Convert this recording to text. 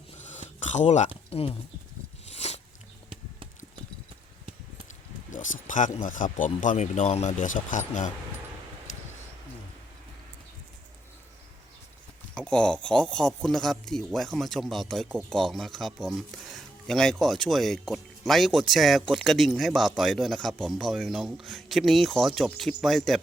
เขาละ เดี๋ยวสักพักนะครับผมพ่อแม่พี่น้องนะเดี๋ยวสักพักนะ เอาก็ขอขอบคุณนะครับ ที่แวะเข้ามาชมบ่าวต๋อยกกอกนะครับผม ยังไงก็ช่วยกดไลค์กดแชร์กดกระดิ่งให้บ่าวต่อยด้วยนะครับผมพ่อแม่พี่น้องคลิปนี้ขอจบคลิปไว้แต่